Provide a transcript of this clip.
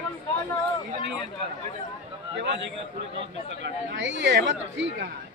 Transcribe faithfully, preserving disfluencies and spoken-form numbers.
नहीं, अहमद ठीक है।